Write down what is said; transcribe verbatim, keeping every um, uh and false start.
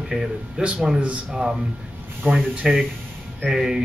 This one is um, going to take a